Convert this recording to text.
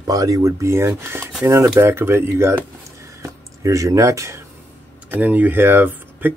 Body would be in. And on the back of it, you got, here's your neck, and then you have